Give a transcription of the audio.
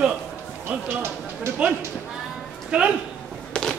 Mantap ke depan. Jalan.